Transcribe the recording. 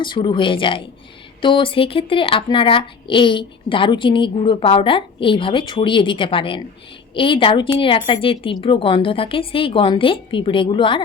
শুরু হয়ে যায়। তো সেক্ষেত্রে আপনারা এই দারুচিনি গুঁড়ো পাউডার এইভাবে ছড়িয়ে দিতে পারেন। এই দারুচিনির একটা যে তীব্র গন্ধ থাকে, সেই গন্ধে পিঁপড়েগুলো আর